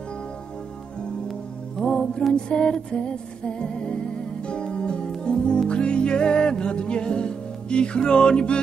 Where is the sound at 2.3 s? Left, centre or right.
Left.